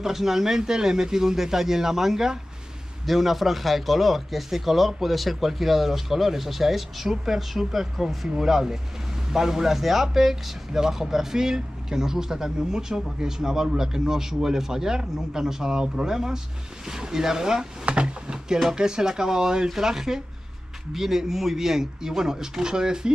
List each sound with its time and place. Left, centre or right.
0.0 s speech: centre
9.8 s speech: centre
17.8 s speech: right